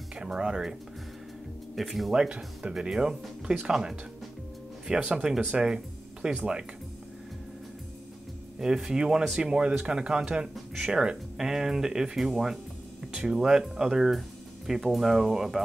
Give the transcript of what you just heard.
Camaraderie. If you liked the video, please comment. If you have something to say, please like. If you want to see more of this kind of content, share it. And if you want to let other people know about